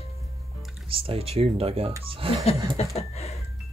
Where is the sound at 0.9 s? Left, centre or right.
Right.